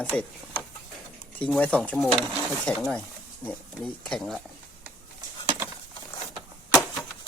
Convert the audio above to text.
เสร็จ ทิ้งไว้2 ชั่วโมงให้แข็งหน่อยนี่นี่แข็งละ